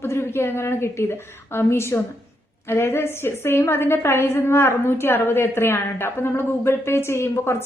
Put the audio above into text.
രൂപയ്ക്ക് അങ്ങനെയാണ് കിട്ടിയത് മീഷോന്ന്. അതായത് സെയിം അതിന്റെ പ്രൈസ് എന്ന് 660 എത്രയാണ് കേട്ടോ. അപ്പൊ നമ്മൾ ഗൂഗിൾ പേ ചെയ്യുമ്പോൾ കുറച്ച്